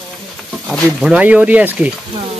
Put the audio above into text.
अभी भुनाई हो रही है इसकी। हाँ।